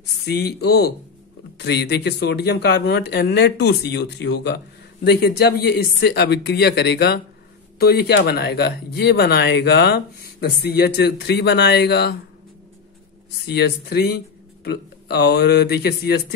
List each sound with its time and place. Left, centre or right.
0.0 s speech: left
13.5 s speech: left